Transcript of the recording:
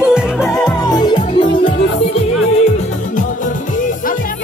Пливе яблуневий сніг.